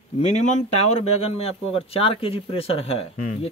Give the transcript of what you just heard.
Minimum tower बैगन में आपको अगर 4 kg pressure है, ये।